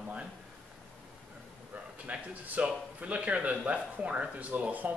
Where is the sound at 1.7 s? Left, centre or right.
Right.